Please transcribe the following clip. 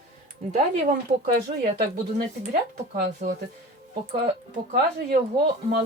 Далі вам покажу, я так буду не підряд показувати, покажу його.